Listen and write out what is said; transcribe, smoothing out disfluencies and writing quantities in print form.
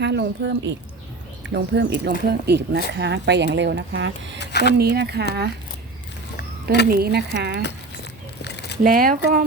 ลงเพิ่มอีก ลงเพิ่มอีก ลงเพิ่มอีกนะคะ ไปอย่างเร็วนะคะ ต้นนี้นะคะ ต้นนี้นะคะ แล้วก็